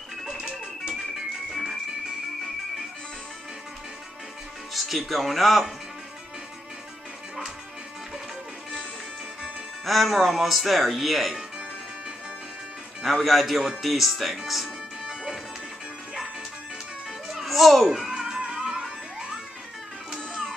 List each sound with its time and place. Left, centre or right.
0.2 s music: centre
4.7 s speech: centre
9.8 s speech: centre
13.0 s speech: centre
17.3 s music: centre
17.8 s music: centre